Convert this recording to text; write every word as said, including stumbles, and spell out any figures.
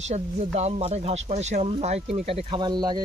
যে দাম, মাঠে ঘাস পানি সেরকম নাই, কিনে কাটে খাবার লাগে।